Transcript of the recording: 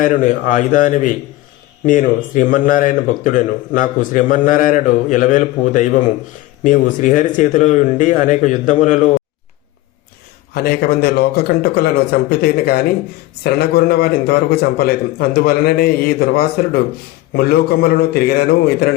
ఆయుధానివి. నేను శ్రీమన్నారాయణ భక్తుడను. నాకు శ్రీమన్నారాయణుడు ఇలవేల్పు దైవము. నీవు శ్రీహరి చేతిలో ఉండి అనేక యుద్ధములలో అనేక మంది లోకకంటకులను చంపితేను గాని శరణగురున వారిని ఇంతవరకు చంపలేదు. అందువలననే ఈ దుర్వాసురుడు ముల్లోకములను తిరిగినను ఇతనిని